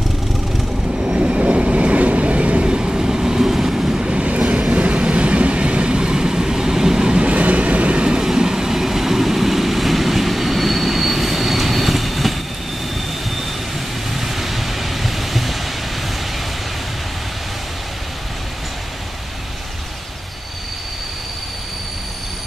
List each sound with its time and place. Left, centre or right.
1.1 s train: right
7.2 s vehicle: right
8.2 s vehicle: centre
14.1 s vehicle: centre